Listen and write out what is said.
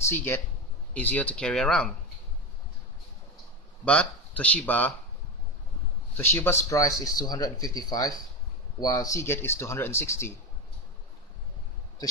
Seagate easier to carry around. But Toshiba's price is 255, while Seagate is 260.